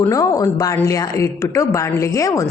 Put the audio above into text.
ಒಂದು ಬಾಣಲಿ ಇಟ್ಬಿಟ್ಟು ಬಾಣಲಿಗೆ ಒಂದು.